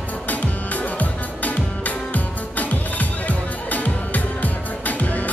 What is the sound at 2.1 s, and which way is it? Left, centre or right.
Music, left.